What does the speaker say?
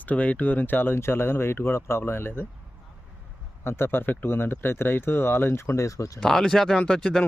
Wait గురించి ఆలోచించాలి కానీ వెయిట్ కూడా ప్రాబ్లం ఏం లేదు, అంతా పర్ఫెక్ట్గా ఉందండి. ప్రతి రైతు ఆలోచించకుండా వేసుకోవచ్చు. తాలు శాతం ఎంత వచ్చింది?